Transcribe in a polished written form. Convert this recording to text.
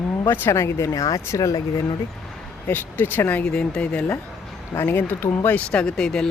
ತುಂಬ ಚೆನ್ನಾಗಿದೆ, ನ್ಯಾಚುರಲ್ ಆಗಿದೆ ನೋಡಿ, ಎಷ್ಟು ಚೆನ್ನಾಗಿದೆ ಅಂತ ಇದೆಲ್ಲ. ನನಗಂತೂ ತುಂಬ ಇಷ್ಟ ಆಗುತ್ತೆ ಇದೆಲ್ಲ.